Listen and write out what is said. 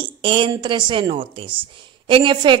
Entre Cenotes. En efecto,